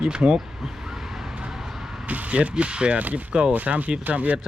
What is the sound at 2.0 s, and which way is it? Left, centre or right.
Speech, right.